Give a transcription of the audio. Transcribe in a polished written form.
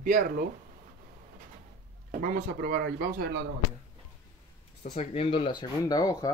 Limpiarlo. Vamos a probar ahí, vamos a ver la otra máquina. Está saliendo la segunda hoja.